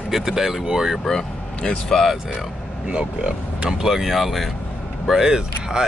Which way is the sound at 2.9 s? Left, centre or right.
Centre.